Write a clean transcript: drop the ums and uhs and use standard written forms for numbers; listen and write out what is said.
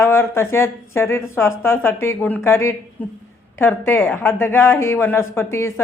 तसेच शरीरस्वास्थ्यासाठी गुणकारी ठरते. हादगा ही वनस्पती.